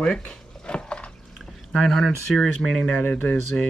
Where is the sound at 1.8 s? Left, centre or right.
Centre.